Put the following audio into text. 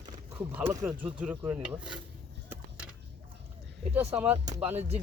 খুব ভালো করে ঝুরঝুরে করে নিব। এটা হচ্ছে আমার বাণিজ্যিক।